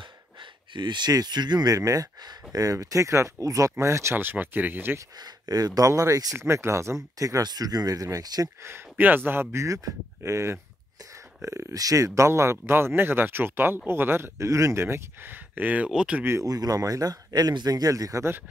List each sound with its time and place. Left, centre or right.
1.1 s speech: right
3.8 s speech: right
4.2 s speech: right
5.5 s speech: right
5.9 s speech: right
6.3 s speech: right
8.6 s speech: right
11.8 s speech: right
12.3 s speech: right
15.2 s speech: right
15.9 s speech: centre
16.4 s speech: right